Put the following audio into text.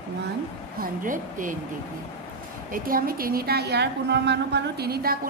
110 degree. এতিয়া আমি তিনিটা ইয়াৰ কোণৰ মানো পালোঁ, তিনিটা কোণ।